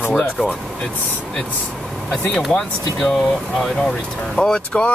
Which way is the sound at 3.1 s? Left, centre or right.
Centre.